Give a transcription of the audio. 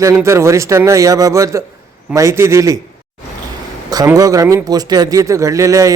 त्यानंतर वरिष्ठांना याबाबत माहिती दिली. खामगाव ग्रामीण पोस्टे हद्दीत घडलेल्या.